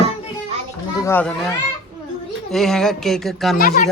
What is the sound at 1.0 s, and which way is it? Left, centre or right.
Speech, centre.